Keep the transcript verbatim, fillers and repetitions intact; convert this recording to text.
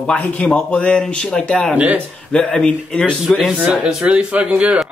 Why he came up with it and shit like that. I mean, Yeah. I mean, there's some good insight. It's really, it's really fucking good.